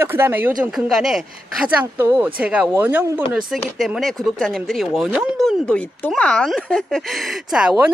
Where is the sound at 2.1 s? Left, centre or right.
Centre.